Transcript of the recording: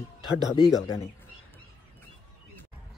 ٹھڈا، ٻی ڳالھ کائنی۔